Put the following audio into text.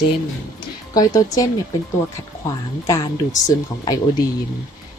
น กอยโตเจนเนี่ยเป็นตัวขัดขวางการดูดซึมของไอโอดีน